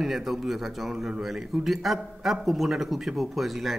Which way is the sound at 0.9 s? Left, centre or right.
Centre.